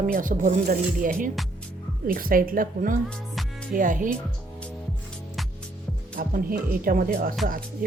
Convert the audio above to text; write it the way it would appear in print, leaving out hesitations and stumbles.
मी असं भरून झालेली आहे. एक साईडला पूर्ण हे आहे. आपण हे याच्यामध्ये असं.